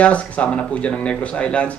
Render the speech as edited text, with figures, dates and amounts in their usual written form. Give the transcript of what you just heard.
Kasama na po dyan ang Negros Islands.